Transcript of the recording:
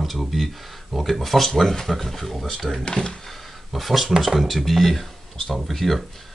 Will be, I'll get my first one. I can put all this down. My first one is going to be, I'll start over here.